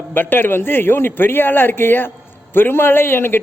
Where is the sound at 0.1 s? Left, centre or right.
Left.